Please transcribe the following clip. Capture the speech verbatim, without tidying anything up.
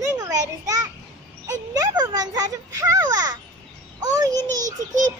Slingerad is that it never runs out of power. All you need to keep